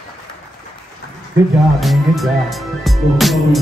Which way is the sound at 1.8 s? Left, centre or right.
Centre.